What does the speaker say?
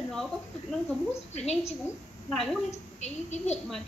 Nó có khả năng thấm hút rất là nhanh chóng và ngăn chặn cái việc mà.